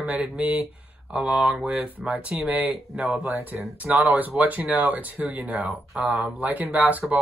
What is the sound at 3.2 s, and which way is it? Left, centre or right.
Speech, right.